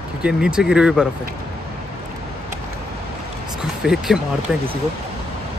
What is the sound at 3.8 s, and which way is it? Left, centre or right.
Speech, centre.